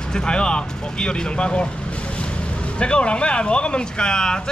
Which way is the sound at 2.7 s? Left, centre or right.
Left.